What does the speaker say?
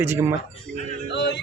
त्याची किंमत?